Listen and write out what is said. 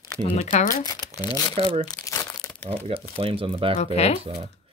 On the cover? And on the cover. Oh, we got the flames on the back there, so.